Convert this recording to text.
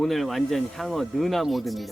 오늘 완전 향어 느나 모드입니다.